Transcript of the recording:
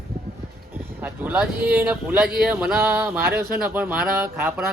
આ ઝોલાજી ને ફુલાજીએ મને માર્યો છે ને, પણ મારા ખાપરા.